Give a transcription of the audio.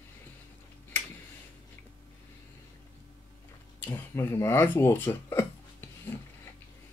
Oh, making my eyes water.